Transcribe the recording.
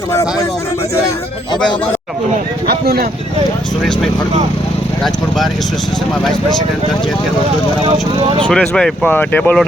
સાહેબ, હવે અમારા આપનું નામ? સુરેશભાઈ ફળદુ, રાજકોટ બાર એસોસિએશનમાં વાઇસ પ્રેસિડેન્ટ તરીકે અત્યારે હોદ્દો ધરાવું છું. સુરેશભાઈ, ટેબલો.